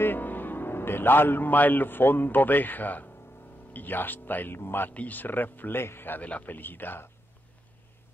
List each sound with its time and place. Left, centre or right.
0.0 s a man's voice: left
4.9 s speech: left
6.2 s speech: left
6.5 s speech: left